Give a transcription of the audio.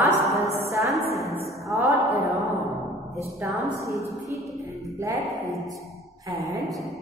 The sun shines all around, stamps his feet and claps his hands.